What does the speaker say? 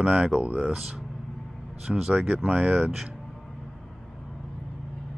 Finagle this as soon as I get my edge.